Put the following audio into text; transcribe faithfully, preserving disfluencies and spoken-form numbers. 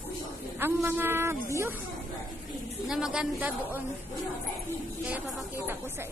Ang mga view na maganda doon. Kaya papakita ko sa